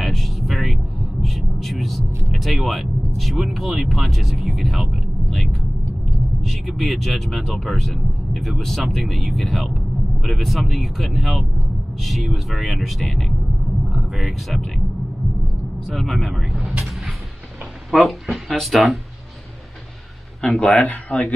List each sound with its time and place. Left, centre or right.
0.0 s vehicle: centre
1.2 s a sound: centre
2.3 s speech: centre
15.9 s speech: centre
17.9 s speech: centre
20.4 s speech: left
20.7 s speech: left